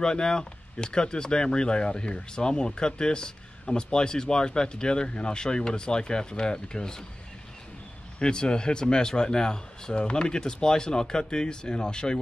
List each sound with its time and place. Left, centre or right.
0.0 s speech: centre
8.2 s speech: left